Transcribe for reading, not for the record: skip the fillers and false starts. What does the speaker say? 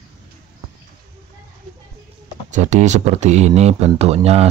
Jadi seperti ini bentuknya.